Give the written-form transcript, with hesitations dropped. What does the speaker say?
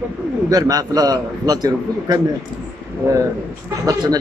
ودار معاه في l'interview، وكان حضرت أنا.